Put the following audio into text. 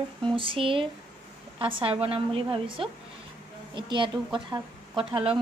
মুচিৰ আচাৰ বনাম বুলি ভাবিছোঁ। এতিয়াতো কঁঠালৰ।